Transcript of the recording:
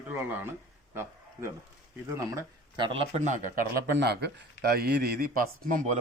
വീട്ടിലുള്ളതാണ്. ഇത് കണ്ടോ, ഇത് നമ്മുടെ കടലപ്പിണ്ണാക്ക് ഈ രീതി ഭസ്മം പോലെ.